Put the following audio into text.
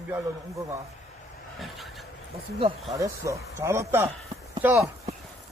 준비하려고 온 거가. 맞습니다. 잘했어. 잘 왔다. 자.